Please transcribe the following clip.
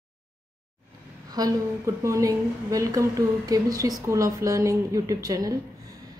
Hello, good morning. Welcome to Chemistry School of Learning YouTube channel.